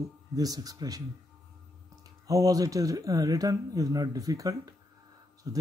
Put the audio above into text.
This expression. How was it written is not difficult. So